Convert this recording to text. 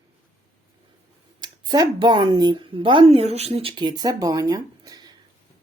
Це банні рушнички, це баня.